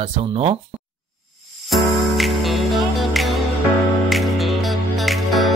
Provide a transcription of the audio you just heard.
ဆုံးနော်။